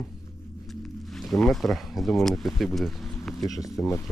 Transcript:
3 метри, я думаю, на 5 буде 5-6 метрів.